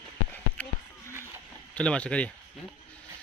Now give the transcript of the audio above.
चलो मास्टर करिए।